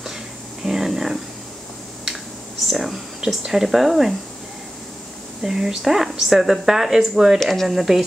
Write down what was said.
And so just tied a bow, and there's that. So the bat is wood, and then the base